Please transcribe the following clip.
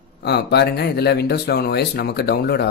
பாருங்கள், இதில் Windows 11 OS நமக்கு டவுன்லோட்.